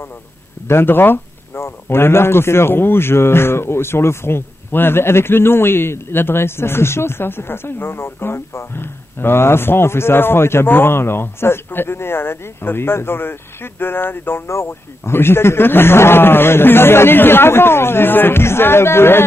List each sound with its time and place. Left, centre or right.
0.7 s speech: left